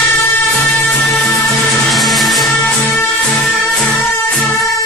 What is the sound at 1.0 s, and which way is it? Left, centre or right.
Music, centre.